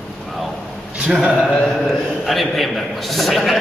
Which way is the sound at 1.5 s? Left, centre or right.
Centre.